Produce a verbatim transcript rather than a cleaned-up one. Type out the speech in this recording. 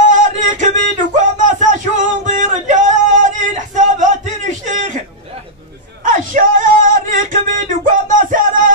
ريق بيدك وما ساشون ضير جاري الحسابات نشتيخ الشاير ريق بيدك وما.